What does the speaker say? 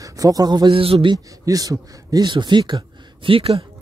Foco lá que eu vou fazer você subir. Isso, isso, fica, fica.